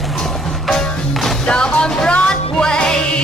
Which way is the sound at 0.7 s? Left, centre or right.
Centre.